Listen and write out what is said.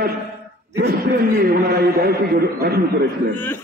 দেশপ্রেম নিয়ে ওনারা এই দলটি গঠন করেছিলেন।